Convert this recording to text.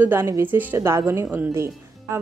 దాని విశిష్ట దాగుని ఉంది.